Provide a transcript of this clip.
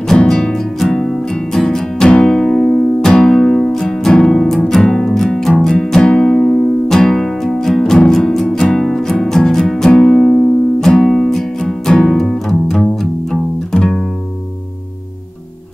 (no speech)